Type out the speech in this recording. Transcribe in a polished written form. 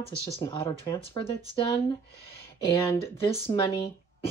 It's just an auto transfer that's done. And this money